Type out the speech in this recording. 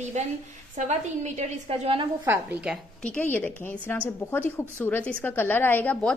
तकरीबन 3.25 मीटर इसका जो है ना वो फैब्रिक है, ठीक है। ये देखें इस तरह से बहुत ही खूबसूरत इसका कलर आएगा, बहुत।